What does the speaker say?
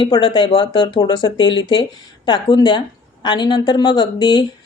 पडत आहे बा, तर थोडंसं तेल इथे टाकून द्या. आणि नंतर मग अगदी.